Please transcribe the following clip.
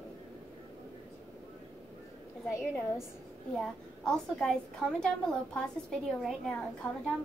Is that your nose? Yeah. Also, guys, comment down below. Pause this video right now and comment down